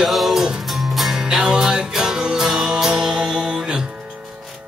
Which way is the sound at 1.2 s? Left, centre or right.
Centre.